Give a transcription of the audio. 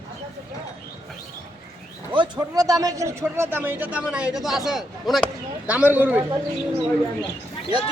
ওই ছোটটা দামে কিন্তু, ছোটটার দামে, এটা দামে নাই, এটা তো আছে অনেক দামের গরু এটা।